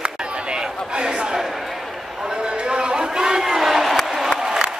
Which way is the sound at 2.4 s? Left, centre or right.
Right.